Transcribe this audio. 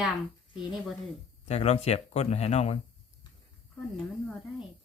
ดำสีนี่บ่ถือ เจ้าก็ลองเสียบก้นให้น้องเบิ่ง คนน่ะมันบ่ได้